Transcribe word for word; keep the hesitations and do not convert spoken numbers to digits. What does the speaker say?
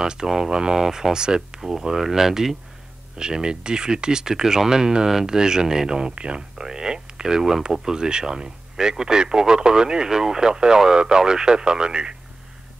Un restaurant vraiment français pour euh, lundi. J'ai mes dix flûtistes que j'emmène euh, déjeuner, donc. Oui. Qu'avez-vous à me proposer, cher ami? Mais écoutez, pour votre venue, je vais vous faire faire euh, par le chef un menu.